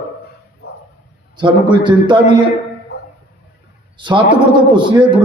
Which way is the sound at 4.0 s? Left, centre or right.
Centre.